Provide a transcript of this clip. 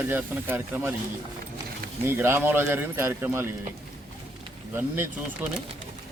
చేస్తున్న కార్యక్రమాలు ఇవి, మీ గ్రామంలో జరిగిన కార్యక్రమాలు ఇవి. ఇవన్నీ చూసుకొని.